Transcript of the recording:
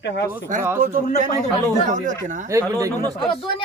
कारण तो जो त्याने लावले होते ना. हॅलो, नमस्कार. अहो, दोन्ही.